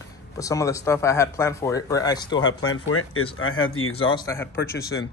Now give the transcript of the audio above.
But some of the stuff I had planned for it, or I still have planned for it, is I have the exhaust I had purchased in.